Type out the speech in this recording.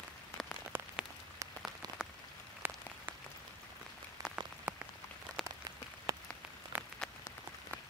(no speech)